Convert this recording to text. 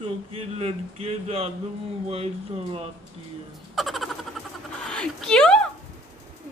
क्योंकि लड़कियां ज्यादा मोबाइल चलाती है। क्यों?